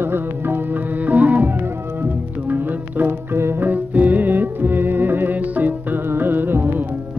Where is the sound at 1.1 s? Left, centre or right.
Right.